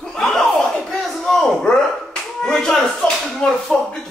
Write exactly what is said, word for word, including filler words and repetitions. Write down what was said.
Leave my fucking pants alone, girl. You ain't trying to suck this motherfucker. Get the